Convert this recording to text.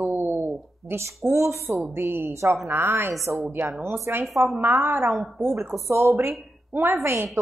Do discurso de jornais ou de anúncio é informar a um público sobre um evento.